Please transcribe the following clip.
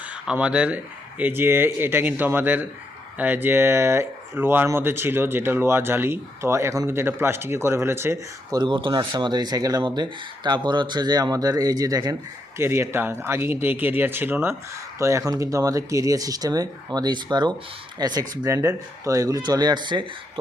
আমাদের এই যে এটা কিন্তু আমাদের যে লোহার মধ্যে ছিল, যেটা লোহার জালি, তো এখন কিন্তু এটা প্লাস্টিকে করে ফেলেছে, পরিবর্তন আসছে আমাদের এই সাইকেলটার মধ্যে। তারপর হচ্ছে যে আমাদের এই যে দেখেন কেরিয়ারটা, আগে কিন্তু এই কেরিয়ার ছিল না, তো এখন কিন্তু আমাদের কেরিয়ার সিস্টেমে আমাদের স্পারো এসএক্স ব্র্যান্ডের, তো এগুলি চলে আসছে। তো।